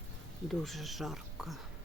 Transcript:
Дуже жарко.